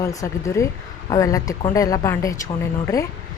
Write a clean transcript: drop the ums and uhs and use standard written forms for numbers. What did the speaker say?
ಹೊಲ್ಸಾಗಿದ್ದು ರೀ, ಅವೆಲ್ಲ ತಿಕ್ಕೊಂಡು ಎಲ್ಲ ಬಾಂಡೆ ಹೆಚ್ಕೊಂಡೆ ನೋಡ್ರಿ.